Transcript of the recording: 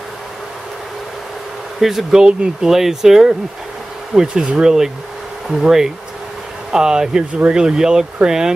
Here's a golden blazer, which is really great. Here's a regular yellow crayon.